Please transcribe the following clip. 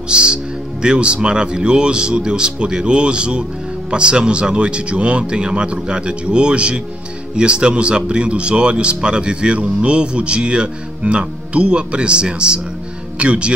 Deus maravilhoso, Deus poderoso, passamos a noite de ontem, a madrugada de hoje, e estamos abrindo os olhos para viver um novo dia na Tua presença. Que o dia